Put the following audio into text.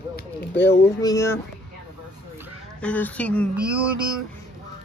Bear with me here. This is Sleeping Beauty.